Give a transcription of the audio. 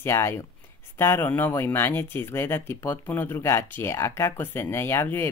Sjaju. Staro novo imanje će izgledati potpuno drugačije, a kako se najavljuje,